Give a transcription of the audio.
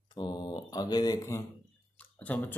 तो आगे देखें। अच्छा बच्चों।